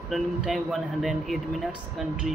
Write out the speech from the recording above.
Running time 108 minutes. Country.